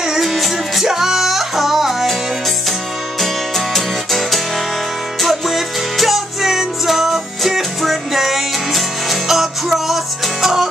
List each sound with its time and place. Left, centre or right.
0.0 s music: centre
3.2 s music: centre